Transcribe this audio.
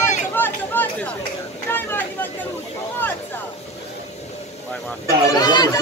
Forza, forza, forza! Dai, Mati, manca l'ultimo, forza! Vai, Mati.